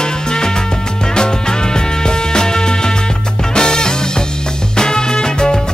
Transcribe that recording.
(no speech)